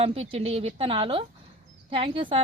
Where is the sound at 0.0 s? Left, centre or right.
Right.